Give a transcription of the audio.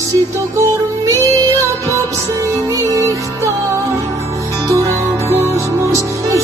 Το κορμί απόψε η νύχτα, τώρα ο κόσμος.